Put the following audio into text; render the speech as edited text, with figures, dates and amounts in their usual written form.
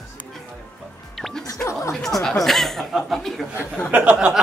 意味が。